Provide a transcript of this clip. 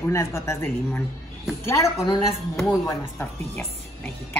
Unas gotas de limón. Y claro, con unas muy buenas tortillas mexicanas.